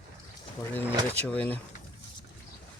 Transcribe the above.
Поживні речовини.